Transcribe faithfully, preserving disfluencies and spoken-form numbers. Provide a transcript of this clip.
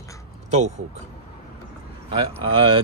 Tow hook. I, I